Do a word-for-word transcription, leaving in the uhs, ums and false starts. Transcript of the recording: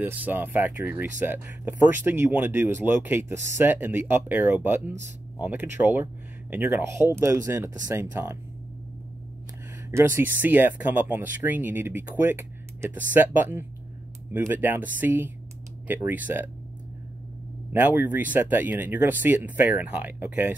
This uh, factory reset. The first thing you want to do is locate the set and the up arrow buttons on the controller, and you're gonna hold those in at the same time. You're gonna see C F come up on the screen. You need to be quick. Hit the set button, move it down to C, hit reset. Now we reset that unit, and you're gonna see it in Fahrenheit, okay?